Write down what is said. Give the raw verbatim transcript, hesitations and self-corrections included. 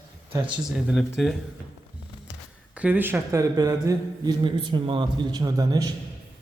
təchiz edilibdir. Kredit şərtləri belədir. iyirmi üç min manat ilkin ödəniş.